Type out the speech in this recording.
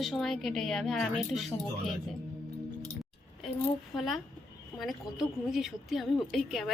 সময় কেটে যাবে আর আমি একটু শোবো খেয়ে। এই মুখ ফোলা, মানে কত ঘুমিয়েছি সত্যি আমি এই ক্যামেরা।